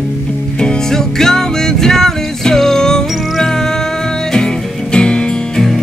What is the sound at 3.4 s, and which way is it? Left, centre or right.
Music, centre.